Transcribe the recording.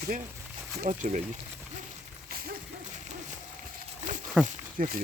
Aç begi.